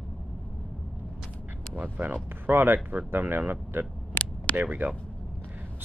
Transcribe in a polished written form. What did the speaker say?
One final product for thumbnail. There we go.